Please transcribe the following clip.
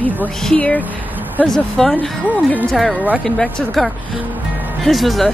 People here. It was a fun. Oh, I'm getting tired. We're walking back to the car. This was a